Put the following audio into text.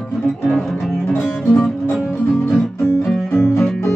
(no speech)